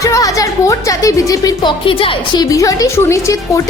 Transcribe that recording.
18,000 vote যাতে বিজেপির পক্ষে যায় সেই বিষয়টি সুনিশ্চিত করতে।